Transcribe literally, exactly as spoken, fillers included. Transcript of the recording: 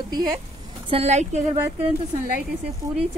होती है। सनलाइट की अगर बात करें तो सनलाइट इसे पूरी।